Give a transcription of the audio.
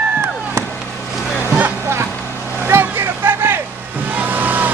Go get it, baby!